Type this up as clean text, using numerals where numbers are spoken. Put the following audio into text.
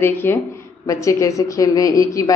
देखिए बच्चे कैसे खेल रहे हैं, एक ही।